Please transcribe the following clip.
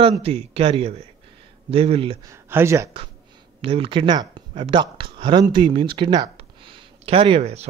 Haranti, carry away. They will hijack, they will kidnap, abduct. Haranti means kidnap, carry away. So